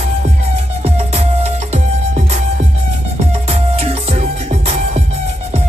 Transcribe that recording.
Get filthy.